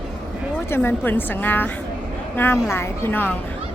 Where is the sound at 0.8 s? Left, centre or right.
Left.